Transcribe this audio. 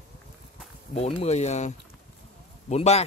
40 43.